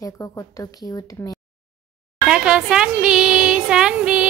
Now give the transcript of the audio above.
দেখো কত কিউট মেয়ে। দেখো সানভি, সানভি।